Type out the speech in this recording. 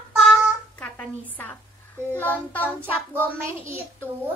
Apa? Kata Nisa. Lontong cap gomeh itu